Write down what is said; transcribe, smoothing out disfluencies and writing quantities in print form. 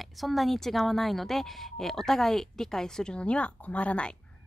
そんなに違わないので、お互い理解するのには困らない。